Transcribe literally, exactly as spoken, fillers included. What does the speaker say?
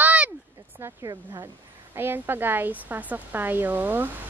That's not your blood. Ayan pa guys, pasok tayo.